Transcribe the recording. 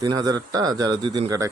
3000-টা যারা 2-3 কাঠা।